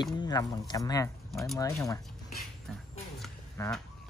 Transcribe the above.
95% ha, mới mới không à. Đó.